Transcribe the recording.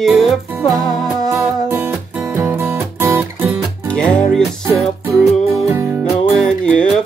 You fall. Carry yourself through, now when you